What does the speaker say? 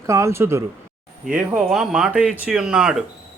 కాల్చుదురు. యెహోవా మాట ఇచ్చియున్నాడు.